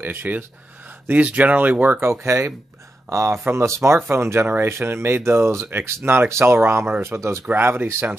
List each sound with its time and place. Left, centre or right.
0.0 s speech: right
2.0 s speech: right
7.5 s speech: right